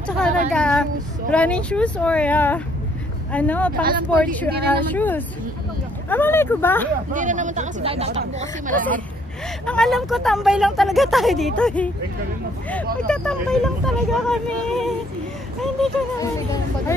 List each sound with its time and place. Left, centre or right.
0.5 s speech: centre
7.2 s speech: right
9.7 s speech: centre
13.0 s speech: centre